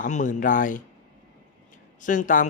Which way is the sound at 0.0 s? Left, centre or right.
Left.